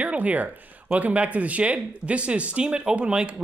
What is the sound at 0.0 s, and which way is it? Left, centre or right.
Speech, right.